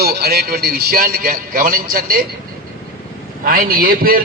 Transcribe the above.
అనేటువంటి విషయాన్ని గమనించండి. ఆయన ఏ పేరు?